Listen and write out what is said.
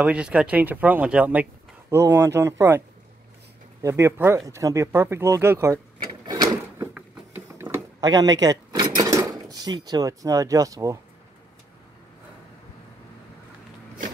We just got to change the front ones out, make little ones on the front. It's gonna be a perfect little go-kart. I gotta make that seat so it's not adjustable.